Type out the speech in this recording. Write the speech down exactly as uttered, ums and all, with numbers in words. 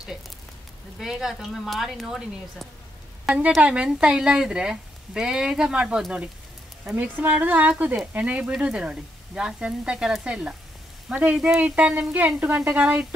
ಅಷ್ಟೇ, ಇದು ಬೇಗ ಒಮ್ಮೆ ಮಾಡಿ ನೋಡಿ ನೀವು ಸಹ. ಸಂಜೆ ಟೈಮ್ ಎಂತ ಇಲ್ಲ ಇದ್ರೆ ಬೇಗ ಮಾಡ್ಬೋದು ನೋಡಿ. ಮಿಕ್ಸ್ ಮಾಡೋದು, ಹಾಕುದೆ, ಎಣ್ಣೆಗೆ ಬಿಡುದೆ ನೋಡಿ, ಜಾಸ್ತಿ ಎಂತ ಕೆಲಸ ಇಲ್ಲ. ಮತ್ತೆ ಇದೇ ಹಿಟ್ಟನ್ನು ನಿಮಗೆ ಎಂಟು ಗಂಟೆ ಕಾಲ ಇಟ್ಟು.